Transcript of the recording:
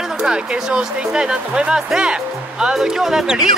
るのか検証していきたいなと思います。で、今日なんかリー